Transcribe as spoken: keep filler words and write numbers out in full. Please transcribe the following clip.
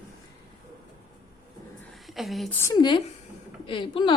Evet, şimdi bundan